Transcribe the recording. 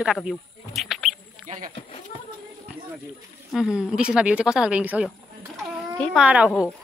बेलुकाको view. This is my view चाहिँ कस्तो खालको इङ्ग्लिस हो यो? के पारा हो।